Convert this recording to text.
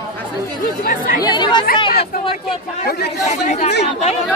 نیٖرِو حظ سایڈَس، تور کوٚت۔